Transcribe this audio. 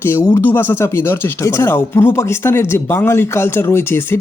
উর্দু ভাষা চাপিয়ে দেওয়ার চেষ্টা করে। এছাড়াও পূর্ব পাকিস্তানের যে বাঙালি কালচার রয়েছে।